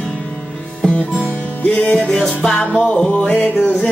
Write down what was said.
Yeah, there's 5 more acres.